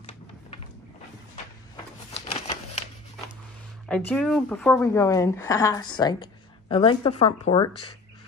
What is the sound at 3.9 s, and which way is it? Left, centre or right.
A woman's voice, centre.